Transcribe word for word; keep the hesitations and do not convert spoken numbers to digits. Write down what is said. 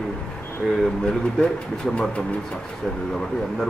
మెలిగితే December తొమ్మిది success అవుతుంది. కాబట్టి అందరూ.